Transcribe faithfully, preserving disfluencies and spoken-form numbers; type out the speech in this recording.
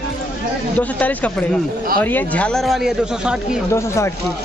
दो सौ चालीस का पड़ेगा। और ये झालर वाली है दो सौ साठ की। दो सौ साठ की।